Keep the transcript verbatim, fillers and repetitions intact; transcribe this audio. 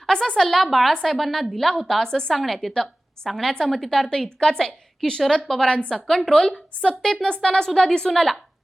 असा सल्ला बाळासाहेबांना दिला होता असं सांगण्यात येतं. सांगण्याचा मतितार्थ इतकाच आहे की शरद पवारांचा कंट्रोल सत्तेत नसताना सुद्धा दिसून आला.